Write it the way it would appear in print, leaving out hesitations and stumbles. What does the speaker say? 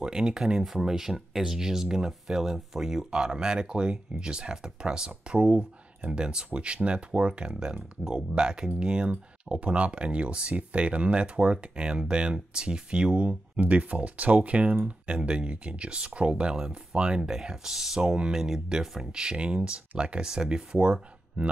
Or any kind of information is just gonna fill in for you automatically. You just have to press approve and then switch network and then go back again, open up, and you'll see Theta Network and then TFuel default token. And then you can just scroll down and find they have so many different chains. Like I said before,